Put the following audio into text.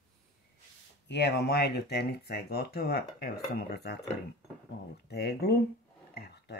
I evo, moja ljutenica je gotova. Evo, samo da zatvorim ovu teglu. Evo, to je.